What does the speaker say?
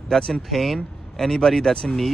that's in pain, anybody that's in need.